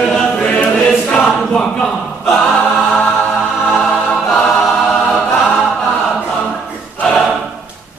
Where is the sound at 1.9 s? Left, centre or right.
Centre.